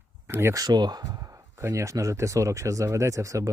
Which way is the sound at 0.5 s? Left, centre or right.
Right.